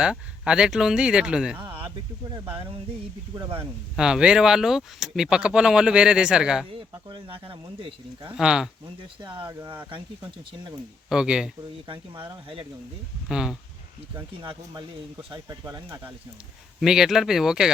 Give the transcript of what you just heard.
అది ఎట్లా ఉంది, ఇది ఎట్లుంది? ఆ బిట్టు కూడా బాగానే ఉంది, ఈ బిట్టు కూడా బాగానే ఉంది. వేరే వాళ్ళు మీ పక్క పొలం వాళ్ళు వేరే చేశారుగా. పక్క వాళ్ళది నాకన్నా ముందు వేసిరు ఇంకా. ముందు వేస్తే ఆ కంకి కొంచెం చిన్నగా ఉంది. ఇప్పుడు ఈ కంకి మాత్రం హైలైట్ గా ఉంది. ఈ కంకి నాకు మళ్ళీ ఇంకోసారి పెట్టుకోవాలని నాకు ఆలోచన ఉంది. మీకు ఎట్లా అనిపించింది? ఓకే.